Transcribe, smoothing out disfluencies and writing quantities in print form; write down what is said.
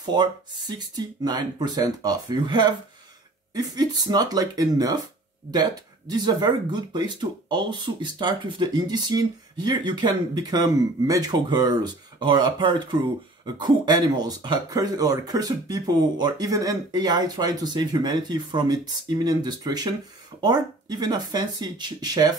for 69% off. You have, if it's not like enough, that this is a very good place to also start with the indie scene. Here you can become magical girls or a pirate crew, cool animals, or cursed people, or even an AI trying to save humanity from its imminent destruction, or even a fancy chef.